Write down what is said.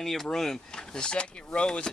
Plenty of room. The second row is a